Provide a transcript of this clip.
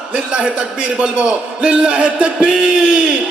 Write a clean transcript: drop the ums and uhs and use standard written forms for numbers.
লিল্লাহে তাকবীর বলবো, লিল্লাহে তাকবীর।